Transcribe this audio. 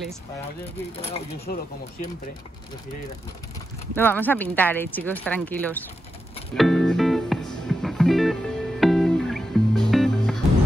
Para no tener que ir cargado yo solo, como siempre, prefiero ir así. Lo vamos a pintar, chicos, tranquilos.